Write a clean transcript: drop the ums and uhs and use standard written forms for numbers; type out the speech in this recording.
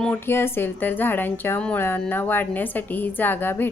मोठी असेल तर झाडांच्या मुळांना वाढण्यासाठी ही जागा भेट.